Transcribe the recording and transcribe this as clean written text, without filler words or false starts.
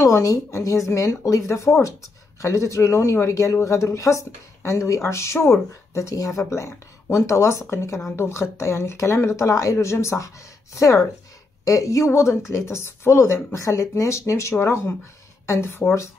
Trelawney and his men leave the fort. خليته تريلوني ورجاله يغادروا الحصن. And we are sure that he have a plan. وانت واثق ان كان عندهم خطة، يعني الكلام اللي طلع قايله جيم صح. Third, you wouldn't let us follow them. ما خلتناش نمشي وراهم. And fourth.